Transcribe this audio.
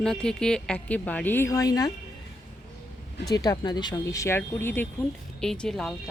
থেকে একেবারেই হয় না, যেটা আপনাদের সঙ্গে শেয়ার করি। দেখুন এই যে লাল।